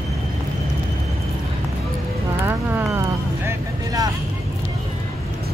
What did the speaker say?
Wow.